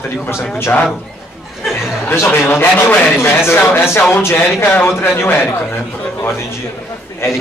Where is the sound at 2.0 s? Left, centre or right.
Left.